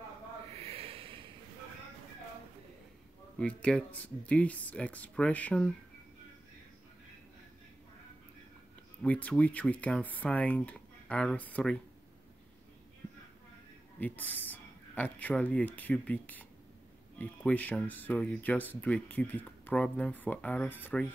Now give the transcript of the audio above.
We get this expression with which we can find R3. It's actually a cubic equation, so you just do a cubic problem for R3.